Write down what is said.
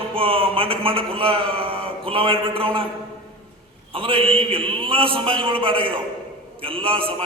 ಮಂಡಕ್ ಮಂಡಕ್ ಕುಲ್ಲ ಕುಲ್ಲ ಮಾಡಿಬಿಟ್ರೆ ಅವನ. ಅಂದ್ರೆ ಈ ಎಲ್ಲ ಸಮಾಜಗಳು ಬೇಡಾಗಿದಾವ, ಎಲ್ಲ ಸಮಾಜ.